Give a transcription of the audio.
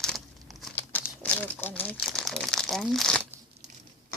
솔을 꺼내주고 일단.